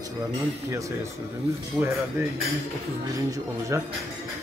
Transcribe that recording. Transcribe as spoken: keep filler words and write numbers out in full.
Sanatçılarının piyasaya sürdüğümüz bu herhalde yüz otuz birinci olacak.